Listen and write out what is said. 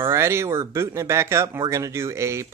Alrighty, we're booting it back up, and we're going to do a